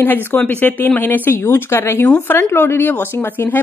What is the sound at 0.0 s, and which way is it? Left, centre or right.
Speech, left.